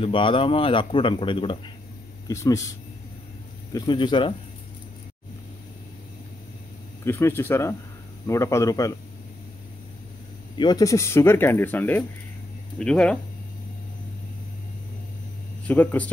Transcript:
ఇది బాదామా, ఇది అక్రూట్ అనుకోండి. ఇది కూడా కిస్మిస్. కిస్మిస్ చూసారా? కిస్మిస్ చూసారా? 110 రూపాయలు. ఇవి వచ్చేసి షుగర్ క్యాండీస్ అండి. ఇవి చూసారా? Sugar crystal.